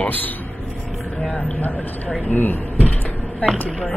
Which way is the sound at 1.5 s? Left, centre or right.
Left.